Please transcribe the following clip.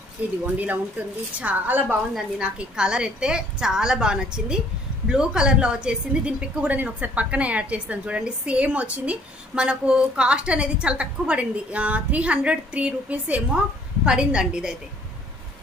ఇదిగోండి ఇలా ఉంటుంది. చాలా బాగుందండి. నాకు ఈ కలర్ అయితే చాలా బాగా నచ్చింది. బ్లూ కలర్లో వచ్చేసింది. దీని పిక్ కూడా నేను ఒకసారి పక్కన యాడ్ చేస్తాను చూడండి. సేమ్ వచ్చింది. మనకు కాస్ట్ అనేది చాలా తక్కువ పడింది. 303 రూపీస్ ఏమో పడిందండి ఇదైతే.